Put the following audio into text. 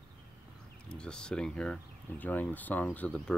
I'm just sitting here enjoying the songs of the birds.